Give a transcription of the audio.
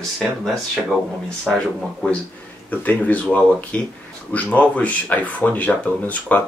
Né? Se chegar alguma mensagem, alguma coisa, eu tenho visual aqui. Os novos iPhones, já pelo menos 4.